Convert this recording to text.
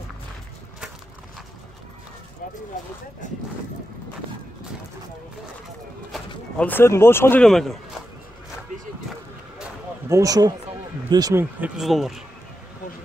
Одиссейдин болушу канча экен, байке? Болушу 5200 доллар.